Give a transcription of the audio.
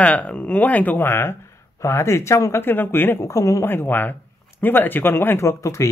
Ngũ hành thuộc hỏa, hỏa thì trong các thiên can quý này cũng không có ngũ hành thuộc hỏa. Như vậy chỉ còn ngũ hành thuộc thủy.